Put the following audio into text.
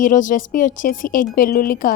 ఈరోజు రెసిపీ వచ్చేసి ఎగ్ వెల్లుల్లి కారం.